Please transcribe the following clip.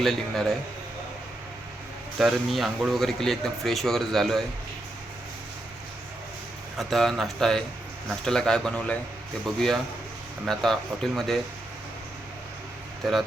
निघणार आहे. तर मी आंघोळ वगैरे केली, एकदम फ्रेश वगैरे झालो आहे. आता नाश्ता आहे, नाश्त्याला काय बनवलं आहे ते बघूया. आम्ही आता हॉटेलमध्ये आहे. तर.